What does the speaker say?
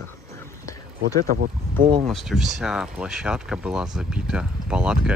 Вот это вот полностью вся площадка была забита палаткой.